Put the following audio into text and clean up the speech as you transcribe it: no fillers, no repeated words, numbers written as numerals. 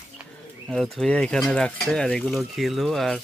ধুয়ে এখানে রাখছে। আর এগুলো ঘিলু আর।